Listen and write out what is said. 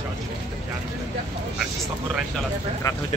Oggi viene da piangere. Adesso sto correndo alla entrata a vedere.